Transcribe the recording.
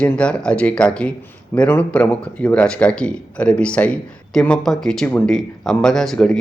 खजिनदार अजय काकी, मिरवणूक प्रमुख युवराज काकी, रवी साई, तिमप्पा केचीगुंडी, अंबादास गडगी.